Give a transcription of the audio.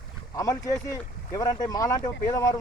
అమలు చేసి ఎవరంటే మాలాంటి పేదవారు.